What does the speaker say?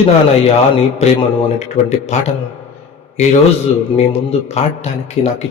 నానయ్యా నీ ప్రేమను అనేటటువంటి పాటను ఈరోజు మీ ముందు పాడటానికి నాకు.